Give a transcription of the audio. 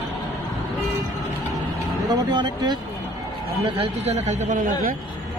মোটামুটি অনেক টেস্ট, আপনি খাইতে চাইলে খাইতে পারেন আছে।